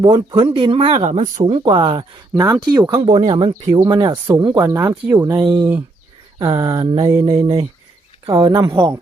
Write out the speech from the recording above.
บนพื้นดินมากอ่ะมันสูงกว่าน้ำที่อยู่ข้างบนเนี่ยมันผิวมันเนี่ยสูงกว่าน้ำที่อยู่ใน น้ำห้อง